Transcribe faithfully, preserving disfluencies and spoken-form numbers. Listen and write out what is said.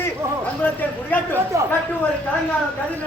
அங்குலத்தில் குடிகட்டும் கட்டு ஒரு கலங்காலம் கதிர்.